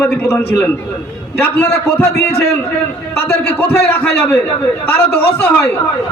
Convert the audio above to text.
প্রধান ছিলেন, যে আপনারা কোথা দিয়েছেন, তাদেরকে কোথায় রাখা যাবে, তারা তো অসহায়।